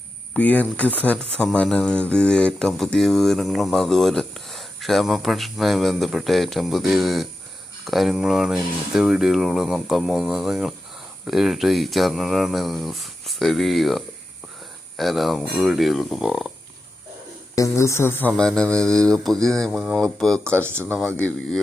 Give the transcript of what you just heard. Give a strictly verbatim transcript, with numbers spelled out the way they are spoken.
P M Kisan സമ്മാന നിധി ഏറ്റവും പുതിയ വിവരങ്ങളും അതുപോലെ ക്ഷേമ പെൻഷനുമായി ബന്ധപ്പെട്ട ഏറ്റവും പുതിയ കാര്യങ്ങളുമാണ് ഇന്നത്തെ വീഡിയോയിലൂടെ നോക്കാൻ പോകുന്നത്. നിങ്ങൾ തീർച്ചയായിട്ടും ഈ ചാനലാണ് നിങ്ങൾ സബ്സ്ക്രൈബ് ചെയ്യുക. നേരെ നമുക്ക് വീഡിയോയിലേക്ക് പോകാം. പി എം കിസാൻ സമ്മാന നിധിയിലെ പുതിയ നിയമങ്ങൾ ഇപ്പോൾ കർശനമാക്കിയിരിക്കുകയാണ്.